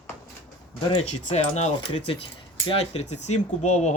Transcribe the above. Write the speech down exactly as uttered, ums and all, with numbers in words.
До речі, це аналог тридцять п'ять тридцять сім кубового.